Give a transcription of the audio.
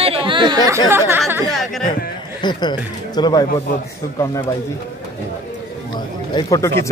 चलो भाई, बहुत बहुत शुभकामनाएं भाई जी। एक फोटो खींच।